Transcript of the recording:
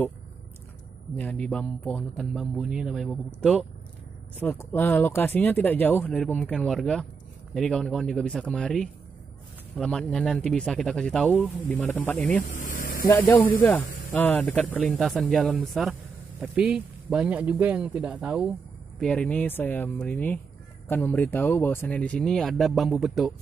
Nah, di bambu pohon hutan bambu ini namanya bambu betuk. Lokasinya tidak jauh dari pemukiman warga. Jadi kawan-kawan juga bisa kemari. Alamatnya nanti bisa kita kasih tahu di mana tempat ini. Nggak jauh juga, dekat perlintasan jalan besar. Tapi banyak juga yang tidak tahu. Biar ini saya ini akan memberitahu bahwasannya di sini ada bambu betuk.